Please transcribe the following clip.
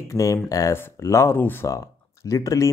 Nicknamed as La Russa, literally